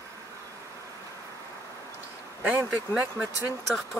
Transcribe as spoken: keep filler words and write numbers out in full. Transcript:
Eén Big Mac met twintig procent.